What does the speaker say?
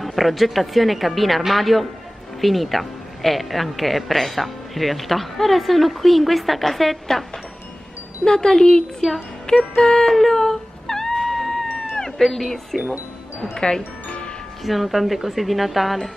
Progettazione cabina armadio finita e anche presa in realtà. Ora sono qui in questa casetta natalizia. Che bello! Ah, è bellissimo. Ok, ci sono tante cose di Natale.